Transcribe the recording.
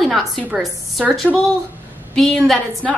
Not super searchable, being that it's not